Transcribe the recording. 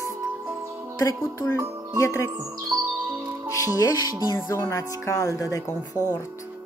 Trecutul e trecut și ieși din zona-ți caldă de confort.